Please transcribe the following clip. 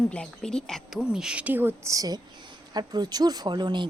Blackberry এত মিষ্টি হচ্ছে আর প্রচুর ফলন এই।